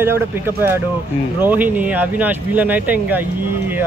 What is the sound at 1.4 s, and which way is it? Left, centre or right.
Speech, centre.